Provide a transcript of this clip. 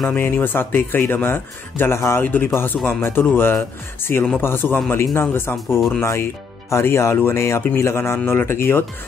මේ නිවසත් එක්ක ඉඩම ජල හා විදුලි පහසුකම් ඇතුළුව සියලුම පහසුකම් වලින් අංග සම්පූර්ණයි. හරි යාළුවනේ, අපි මිල ගණන් වලට ගියොත්.